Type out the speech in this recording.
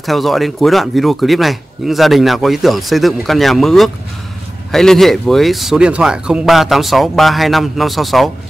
Theo dõi đến cuối đoạn video clip này, những gia đình nào có ý tưởng xây dựng một căn nhà mơ ước, hãy liên hệ với số điện thoại 0386 325 566.